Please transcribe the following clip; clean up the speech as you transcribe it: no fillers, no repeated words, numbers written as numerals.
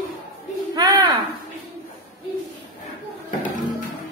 हाँ।